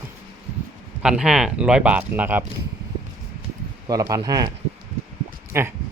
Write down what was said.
1,500 บาทนะครับ ตัวละ1,500อ่ะ